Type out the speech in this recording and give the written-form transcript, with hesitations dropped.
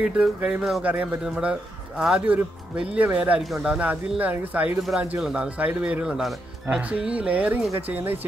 ഇട്ട് കഴിയുമ്പോൾ നമുക്കറിയാൻ പറ്റും, നമ്മുടെ ആദ്യം ഒരു വലിയ വേരായിരിക്കും ഉണ്ടാകുന്നത്, അതിൽ നിന്നാണെങ്കിൽ സൈഡ് ബ്രാഞ്ചുകൾ ഉണ്ടാകുന്നത്, സൈഡ് വേരുകൾ ഉണ്ടാകുന്നത്. പക്ഷേ ഈ ലെയറിംഗ് ഒക്കെ ചെയ്യുന്ന ഈ